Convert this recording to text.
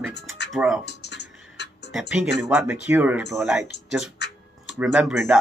Bro, the pink and the white Mercurials, bro. Like, just remembering that.